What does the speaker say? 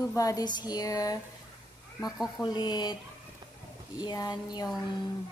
Buddies here. Makukulit. Yan yung